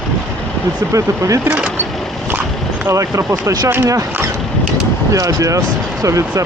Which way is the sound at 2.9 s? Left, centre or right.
Right.